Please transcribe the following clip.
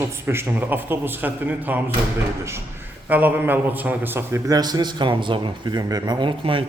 35 nömrə avtobus xəttinin tam üzərində yerləşir. Əlavə məlumat üçün əlaqə saxlaya bilərsiniz. Kanalımıza abunə olub videomu bəyənməyi unutmayın.